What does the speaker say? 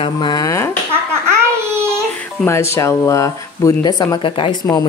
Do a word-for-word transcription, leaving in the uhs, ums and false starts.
Sama Kakak Ais. Masya Allah, Bunda sama Kakak Ais mau.